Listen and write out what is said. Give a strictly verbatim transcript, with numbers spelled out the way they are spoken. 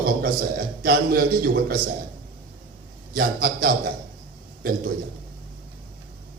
ของกระแสการเมืองที่อยู่บนกระแส อย่างพรรคก้าวไกล เป็นตัวอย่าง